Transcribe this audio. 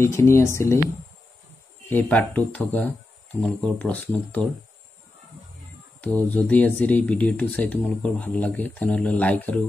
এইখিনি আছিলে এই পাঠটোত থকা তোমালোকৰ প্ৰশ্নোত্তৰ। তো যদি আজিৰ এই ভিডিঅ'টো চাই তোমালোকৰ ভাল লাগে, তেনেহ'লে লাইক আৰু।